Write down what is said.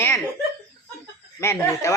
น แม่นอยู่ แต่ว่